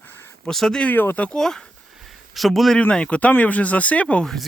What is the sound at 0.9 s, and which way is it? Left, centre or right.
Speech, left.